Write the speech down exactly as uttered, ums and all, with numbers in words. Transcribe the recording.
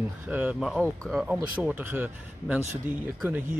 Uh, maar ook uh, andersoortige mensen die kunnen hier.